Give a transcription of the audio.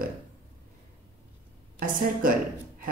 A circle.